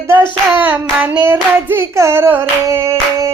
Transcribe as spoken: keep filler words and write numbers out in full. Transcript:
દશા માને રાજી કરો રે.